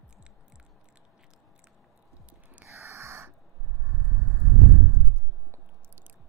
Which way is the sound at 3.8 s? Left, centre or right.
Right.